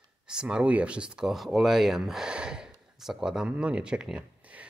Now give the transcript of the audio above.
Smaruję wszystko olejem. Zakładam, no nie cieknie.